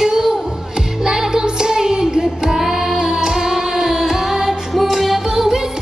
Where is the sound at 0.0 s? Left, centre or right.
Centre.